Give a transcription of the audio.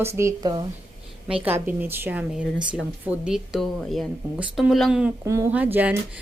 Tapos dito, may cabinet siya. Mayroon na silang food dito. Ayan, kung gusto mo lang kumuha dyan,